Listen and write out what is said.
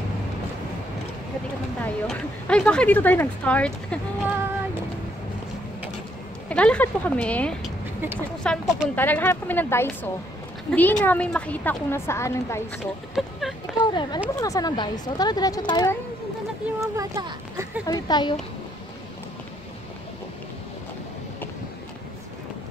Ikot-ikot lang tayo. Ay, bakit dito tayo nag-start? Naglalakad po kami. Kung saan papunta. Naghanap kami ng Daiso. Hindi namin makita kung nasaan ang Daiso. Ikaw, Rem, alam mo kung nasaan ang Daiso? Tara, diretso tayo. Sundan natin yung mga bata. Tawid tayo.